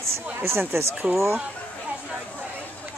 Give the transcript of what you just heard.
Isn't this cool?